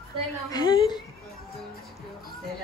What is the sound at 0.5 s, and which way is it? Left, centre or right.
Speech, centre.